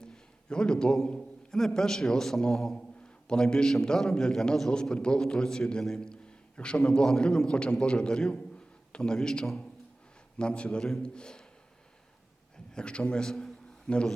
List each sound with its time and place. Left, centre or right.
0.0 s a sound: centre
1.0 s a man's voice: centre
12.7 s a man's voice: centre